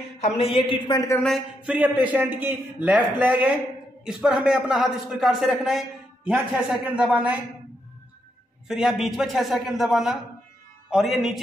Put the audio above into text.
हमने ये ट्रीटमेंट करना है। फिर ये पेशेंट की लेफ्ट लेग है, इस पर हमें अपना हाथ इस प्रकार से रखना है, यहाँ 6 सेकंड दबाना है, फिर यहाँ बीच में 6 सेकंड दबाना और ये नीचे।